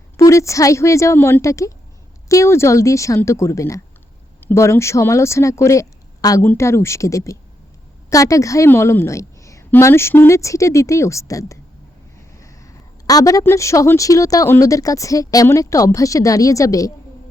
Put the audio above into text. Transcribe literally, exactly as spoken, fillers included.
পুড়ে ছাই হয়ে যাওয়া মনটাকে কেউ জল দিয়ে শান্ত করবে না, বরং সমালোচনা করে আগুনটা আর উস্কে দেবে। কাটা ঘায়ে মলম নয়, মানুষ নুনের ছিটে দিতেই ওস্তাদ। আবার আপনার সহনশীলতা অন্যদের কাছে এমন একটা অভ্যাসে দাঁড়িয়ে যাবে।